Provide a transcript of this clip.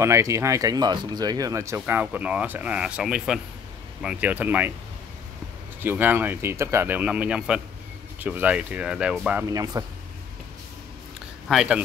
Con này thì hai cánh mở xuống dưới là chiều cao của nó sẽ là 60 phân bằng chiều thân máy. Chiều ngang này thì tất cả đều 55 phân, chiều dày thì đều 35 phân. Hai tầng.